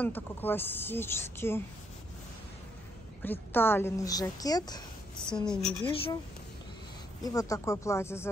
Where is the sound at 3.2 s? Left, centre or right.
Centre.